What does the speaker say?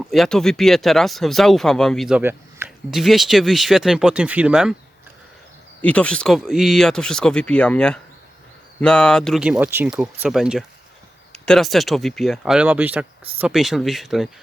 Ja to wypiję teraz, zaufam wam, widzowie. 200 wyświetleń po tym filmem. I to wszystko, i ja to wszystko wypijam, nie? Na drugim odcinku, co będzie. Teraz też to wypiję, ale ma być tak 150 wyświetleń.